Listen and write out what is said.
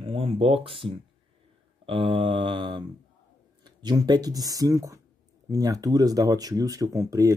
Um unboxing de um pack de 5 miniaturas da Hot Wheels que eu comprei.